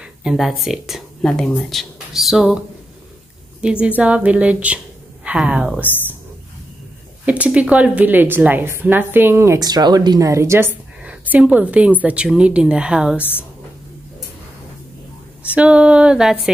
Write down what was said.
And that's it. Nothing much. So this is our village house. A typical village life. Nothing extraordinary. Just simple things that you need in the house. So that's it.